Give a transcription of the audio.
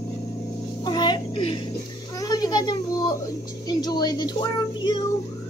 Alright. Hope you guys enjoy the toy review.